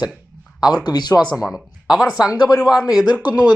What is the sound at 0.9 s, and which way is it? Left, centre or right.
Speech, left.